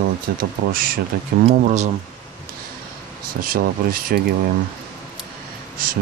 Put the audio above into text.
Это проще таким образом. Сначала пристегиваем.